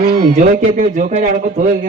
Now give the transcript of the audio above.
ಜೋಕಿ ಅಂತೇಳಿ ಜೋಕಾಲಿ ಆಡ್ಕೊತ ಹೋಗಿ.